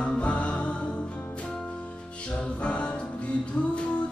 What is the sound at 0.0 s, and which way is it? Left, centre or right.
Music, left.